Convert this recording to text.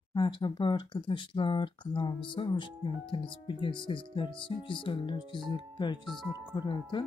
Merhaba arkadaşlar, kanalımıza hoş geldiniz. Bugün sizler için güzeller güzel Bergüzar Korel'den.